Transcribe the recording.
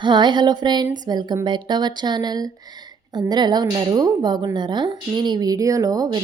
Hi hello friends, welcome back to our channel. అందరూ ఎలా ఉన్నారు? బాగున్నారా? నేను ఈ వీడియోలో